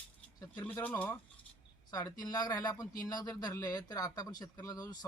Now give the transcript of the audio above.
शेतकरी मित्रांनो, 3.5 लाख राहिला, आपण 3 लाख जर धरले तर आता पण शेतकऱ्याला जवळ.